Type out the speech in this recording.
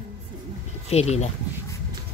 Kelinglar.